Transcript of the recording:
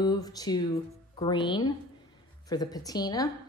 Move to green for the patina.